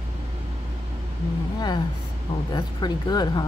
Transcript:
Yes. Oh, that's pretty good, huh?